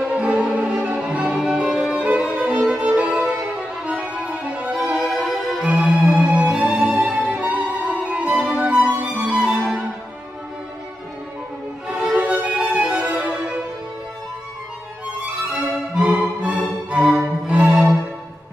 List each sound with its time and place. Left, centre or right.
0.1 s violin: centre
2.0 s music: centre
4.9 s music: centre
5.6 s music: centre
5.9 s music: centre
6.6 s music: centre
11.9 s music: centre
12.2 s music: right
16.2 s music: centre